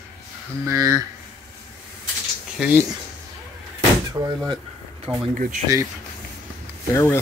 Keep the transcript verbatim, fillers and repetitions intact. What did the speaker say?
In there. Okay. Toilet. It's all in good shape. Bear with.